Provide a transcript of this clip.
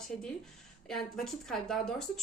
Şey değil. Yani vakit kaybı daha doğrusu.